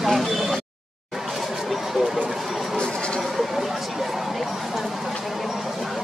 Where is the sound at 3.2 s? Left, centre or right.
Centre.